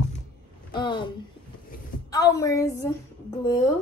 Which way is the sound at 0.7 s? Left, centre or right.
Centre.